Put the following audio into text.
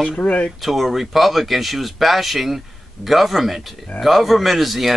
That's correct. To a Republican. She was bashing government. That's government is the